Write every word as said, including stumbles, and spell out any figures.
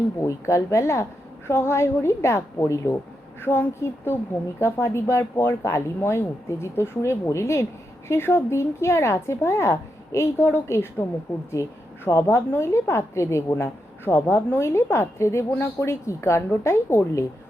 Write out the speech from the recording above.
বৈকালবেলা সহায়হরির ডাক পড়িল। সংক্ষিপ্ত ভূমিকা ফাঁদিবার পর কালীময় উত্তেজিত সুরে বলিলেন, সেসব দিন কি আর আছে ভায়া? এই ধরো কেষ্ট মুখুজ্জে, স্বভাব নইলে পাত্রে দেব না, স্বভাব নইলে পাত্রে দেব না করে কী কাণ্ডটাই করলে।